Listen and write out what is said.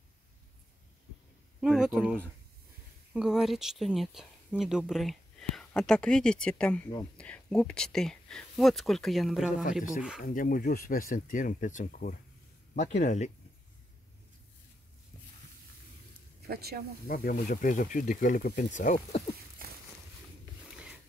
Ну вот он говорит, что нет, недобрые. А так, видите, там губчатые. Вот сколько я набрала грибов. Andiamo giù per sentire un pezzo ancora. Macchina è lì. Facciamo. Ma abbiamo già preso più di quello che pensavo.